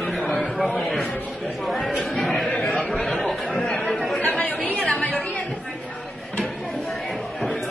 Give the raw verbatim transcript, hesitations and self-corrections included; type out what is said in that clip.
La mayoría, la mayoría.